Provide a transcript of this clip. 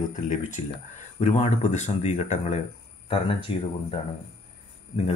ജീവിതത്തിൽ ലഭിച്ചില്ല. ഒരുപാട് പ്രതിസന്ധി ഘട്ടങ്ങളെ തരണം ചെയ്തുകൊണ്ടാണ് നിങ്ങൾ.